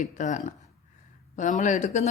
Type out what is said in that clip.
ഇട്ടതാണ്. അപ്പോൾ നമ്മൾ എടുക്കുന്ന.